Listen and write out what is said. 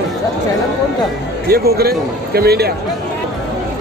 ये कोकरे क्या मेंढ्या?